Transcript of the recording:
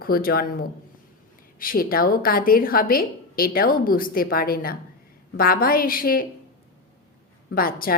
জন্ম, সেটাও কাদের হবে এটাও বুঝতে পারে না। বাবা এসে বাচ্চার।